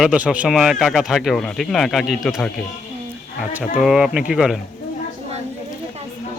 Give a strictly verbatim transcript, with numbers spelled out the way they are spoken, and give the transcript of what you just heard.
তো সবসময় কাকা থাকেও না, ঠিক না? কাকি তো থাকে। আচ্ছা, তো আপনি কি করেন? মানুষের কাছে কাজ করি।